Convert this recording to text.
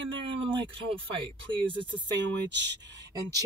In there and I'm like, don't fight, please. It's a sandwich and chicken.